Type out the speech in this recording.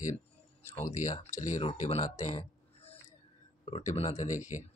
फिर छोंक दिया। चलिए रोटी बनाते हैं। रोटी बनाते देखिए।